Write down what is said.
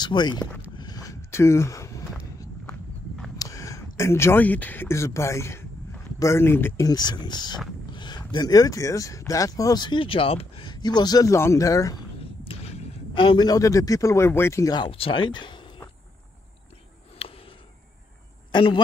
Way to enjoy it is by burning the incense. Then here it is. That was his job. He was a launder. And we know that the people were waiting outside. And